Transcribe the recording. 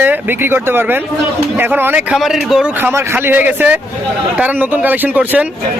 বিক্রি করতে পারবেন। এখন অনেক খামারের গরু খামার খালি হয়ে গেছে, তারা নতুন কালেকশন করছেন।